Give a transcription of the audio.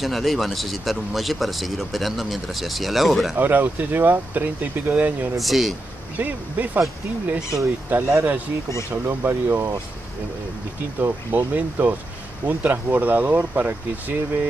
Iba a necesitar un muelle para seguir operando mientras se hacía la obra. Ahora, usted lleva 30 y pico de años en el Sí. ¿Ve factible esto de instalar allí, como se habló en distintos momentos, un transbordador para que lleve